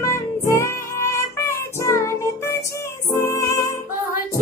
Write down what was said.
मंजिल है पहचान तुझी से। पहुँच।